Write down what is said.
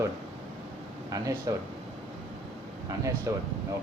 สุด หันให้สุด หันให้สุดโอ